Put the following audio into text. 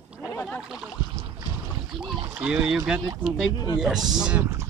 You got it in time? Yes.